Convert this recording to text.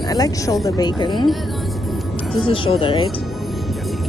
I like shoulder bacon. This is shoulder, right?